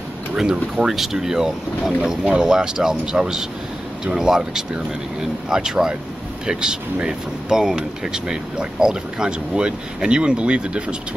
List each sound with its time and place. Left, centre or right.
0.4 s speech: centre